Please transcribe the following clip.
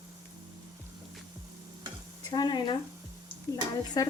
छान आहे ना लालसर.